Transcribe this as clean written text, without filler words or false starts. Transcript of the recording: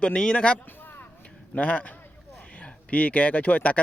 ตัวนี้นะครับ นะฮะ พี่แกก็ช่วยตักกัน